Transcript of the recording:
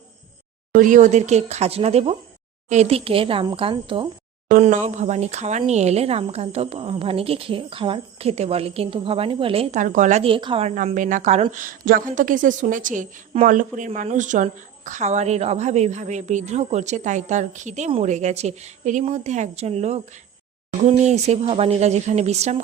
সরিয়ে ওদেরকে খাজনা দেব। এদিকে রামকান্ত জন্য ভবানী খাবার নিয়ে এলে রামকান্ত ভবানীকে খাবার খেতে বলে, কিন্তু ভবানী বলে তার গলা দিয়ে খাবার নামবে না, কারণ যখন থেকে সে শুনেছে মল্লপুরের মানুষজন খাবারের অভাবে এইভাবে বিদ্রোহ করছে, তাই তার খিদে মরে গেছে। এরই মধ্যে একজন লোক নিয়ে এসে ভবানীরা যেখানে বিশ্রাম